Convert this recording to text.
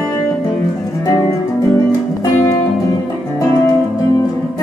(no speech)